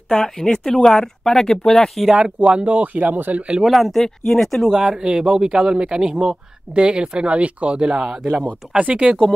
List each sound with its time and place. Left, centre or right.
0.1 s speech: centre
2.0 s a man's voice: centre
2.4 s speech: right
3.6 s speech: centre
4.6 s a man's voice: centre
8.5 s a man's voice: right